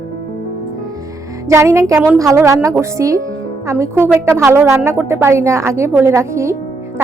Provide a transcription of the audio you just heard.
জানি না কেমন ভালো রান্না করছি, আমি খুব একটা ভালো রান্না করতে পারি না, আগে বলে রাখি।